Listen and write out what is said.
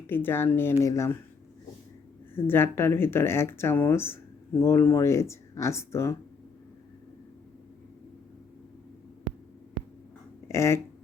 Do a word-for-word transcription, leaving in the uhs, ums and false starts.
একটি জার নিয়ে নিলাম। জারটার ভিতর এক চামচ গোলমরিচ আস্ত, এক।